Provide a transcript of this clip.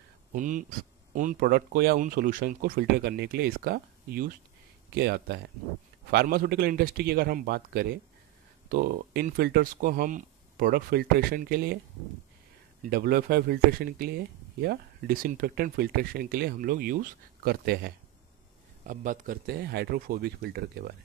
उन प्रोडक्ट को या उन सॉल्यूशन को फिल्टर करने के लिए इसका यूज़ किया जाता है। फार्मास्यूटिकल इंडस्ट्री की अगर हम बात करें तो इन फिल्टर्स को हम प्रोडक्ट फिल्ट्रेशन के लिए, WFI filtration के लिए या डिसइंफेक्टेंट फिल्ट्रेशन के लिए हम लोग यूज़ करते हैं। अब बात करते हैं हाइड्रोफोबिक फिल्टर के बारे में।